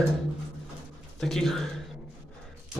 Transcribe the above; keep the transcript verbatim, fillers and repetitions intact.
Таких.